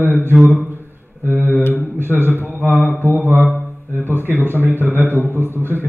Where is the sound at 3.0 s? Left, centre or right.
Right.